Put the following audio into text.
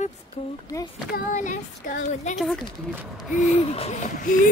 Let's go. Let's go, let's go, let's go.